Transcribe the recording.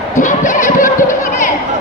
ছাত্ররা ভর্তি হবে।